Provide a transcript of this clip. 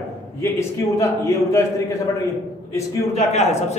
ये इसकी ऊर्जा, ये ऊर्जा इस तरीके से बढ़ रही है, तो इसकी ऊर्जा क्या है, सबसे।